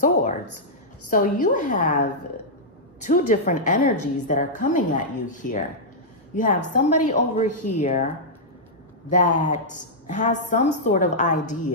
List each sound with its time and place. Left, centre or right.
0.0 s a sound: left
1.0 s a woman's voice: left
9.1 s a woman's voice: left